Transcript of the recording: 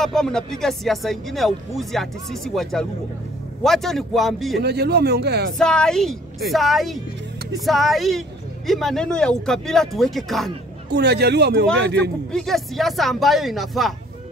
Hapa mnapiga siasa ingine ya upuzi ati sisi Wajaluo. Wacha nikuambie. Kuna Jaluo ameongea. Saa hii maneno ya ukabila tuweke kando. Kuna Jaluo ameongea Tuanze deni. Kupiga siasa ambayo inafaa.